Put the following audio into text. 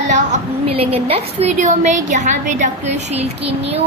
अब मिलेंगे next video में। यहाँ पे डॉक्टर शील की न्यू।